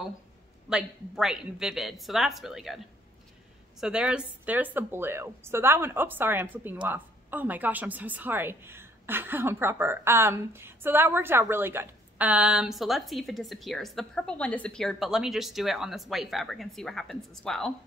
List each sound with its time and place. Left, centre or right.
0.7 s speech: centre
3.8 s a woman's voice: centre